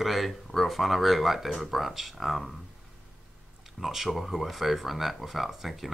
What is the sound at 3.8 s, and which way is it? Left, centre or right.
Speech, centre.